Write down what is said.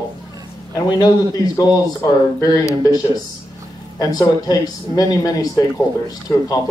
And we know that these goals are very ambitious, and so it takes many, many stakeholders to accomplish.